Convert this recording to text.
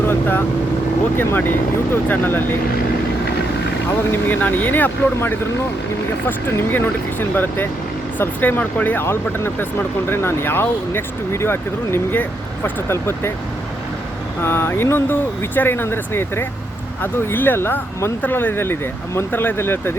ಅಂತ ಓಕೆ ಮಾಡಿ ಯೂಟ್ಯೂಬ್ ಚಾನಲಲ್ಲಿ. ಆವಾಗ ನಿಮಗೆ ನಾನು ಏನೇ ಅಪ್ಲೋಡ್ ಮಾಡಿದ್ರೂ ನಿಮಗೆ ಫಸ್ಟ್ ನಿಮಗೆ ನೋಟಿಫಿಕೇಷನ್ ಬರುತ್ತೆ. ಸಬ್ಸ್ಕ್ರೈಬ್ ಮಾಡ್ಕೊಳ್ಳಿ, ಆಲ್ ಬಟನ್ನ ಪ್ರೆಸ್ ಮಾಡಿಕೊಂಡ್ರೆ ನಾನು ಯಾವ ನೆಕ್ಸ್ಟ್ ವೀಡಿಯೋ ಹಾಕಿದ್ರು ನಿಮಗೆ ಫಸ್ಟ್ ತಲುಪುತ್ತೆ. ಇನ್ನೊಂದು ವಿಚಾರ ಏನಂದರೆ ಸ್ನೇಹಿತರೆ, ಅದು ಇಲ್ಲೆಲ್ಲ ಮಂತ್ರಾಲಯದಲ್ಲಿದೆ. ಆ ಮಂತ್ರಾಲಯದಲ್ಲಿ ಇರ್ತದೆ.